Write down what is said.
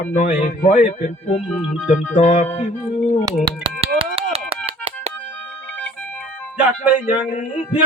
น้อยคอยเป็นปุ่มจนต่อคิว อยากได้หยังเพียง